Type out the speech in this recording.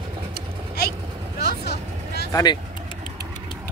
Ej, Roso. Tady.